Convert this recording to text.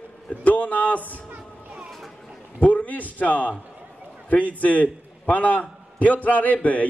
Do nas burmistrza Krynicy, pana Piotra Rybę.